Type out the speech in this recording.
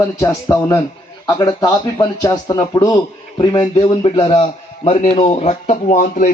పని చేస్తా ఉన్నాను. అక్కడ తాపి పని చేస్తున్నప్పుడు ప్రియమైన దేవుని బిడ్డలారా, మరి నేను రక్తపు వాంతులు.